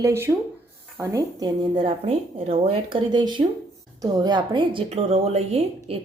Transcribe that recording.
લઈશું અને તેની અંદર આપણે રવો એડ કરી દઈશું. તો હવે આપણે જેટલો રવો લઈએ.